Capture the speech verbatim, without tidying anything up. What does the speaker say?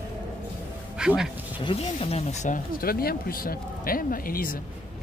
Ouais, ça te joue bien quand même ça. Ça te va bien en plus. Hein, Élise?